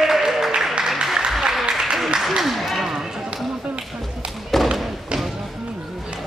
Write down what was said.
Ei suinkaan, kato kun mä pelottaa, että sitten leikkaa, sä oot niin hyvä.